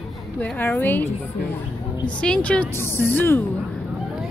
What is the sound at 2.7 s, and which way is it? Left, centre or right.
Speech, left.